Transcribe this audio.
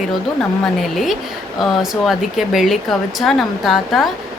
ಇರೋದು ನಮ್ಮ ಮನೇಲಿ. ಸೊ ಅದಕ್ಕೆ ಬೆಳ್ಳಿ ಕವಚ ನಮ್ಮ ತಾತ.